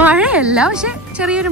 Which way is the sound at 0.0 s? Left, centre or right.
Centre.